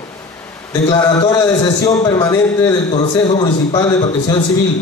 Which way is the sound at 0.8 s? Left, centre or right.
Centre.